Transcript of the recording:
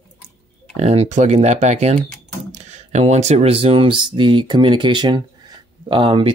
And plugging that back in. And once it resumes the communication